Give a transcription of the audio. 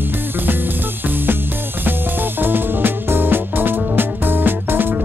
(no speech)